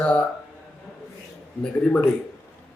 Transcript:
नगरीमध्ये.